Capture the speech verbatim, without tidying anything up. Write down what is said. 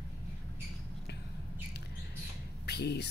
Peace.